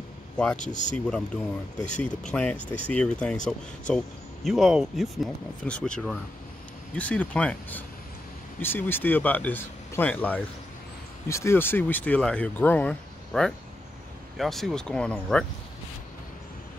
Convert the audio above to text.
Watches, see what I'm doing. They see the plants, they see everything. So you all, I'm finna switch it around. You see the plants. You see we still about this plant life. You still see we still out here growing, right? Y'all see what's going on, right?